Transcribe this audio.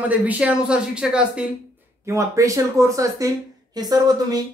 विषयानुसार शिक्षक असतील किंवा स्पेशल कोर्स असतील, हे सर्व तुम्ही.